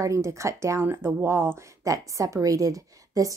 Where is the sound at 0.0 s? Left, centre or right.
Right.